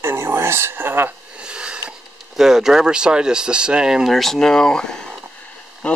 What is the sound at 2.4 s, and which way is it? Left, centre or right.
Speech, centre.